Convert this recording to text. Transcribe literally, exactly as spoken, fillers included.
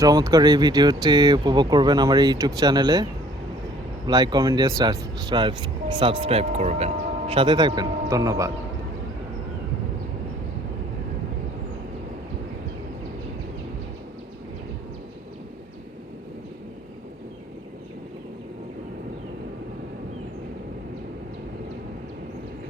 চমৎকার এই ভিডিওটি উপভোগ করবেন আমার এই ইউটিউব চ্যানেলে। লাইক, কমেন্ট দিয়ে সাবস্ক্রাইব সাবস্ক্রাইব করবেন, সাথে থাকবেন। ধন্যবাদ।